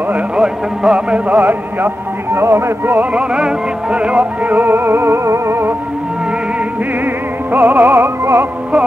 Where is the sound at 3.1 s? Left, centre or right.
Centre; by 5.7 s right.